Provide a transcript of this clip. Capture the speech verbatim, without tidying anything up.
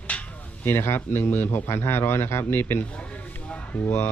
นี่นะครับหนึ่งหมื่นหกพันห้าร้อยนะครับ นี่เป็น วัว